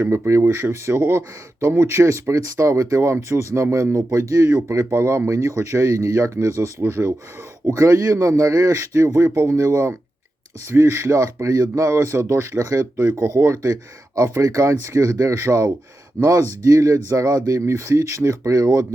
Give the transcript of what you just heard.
Превыше всього, тому честь представити вам цю знаменну подію припала мені, хоча і ніяк не заслужив. Україна нарешті виповнила свій шлях, приєдналася до шляхетної когорти африканських держав. Нас ділять заради міфічних природних.